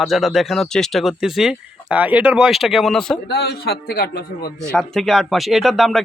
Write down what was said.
মাজাটা দেখানোর চেষ্টা করতেছি। এটার বয়সটা কেমন আছে? এটা ওই 7 থেকে 8 মাসের মধ্যে। 7 থেকে 8 মাস। এটার দামটা?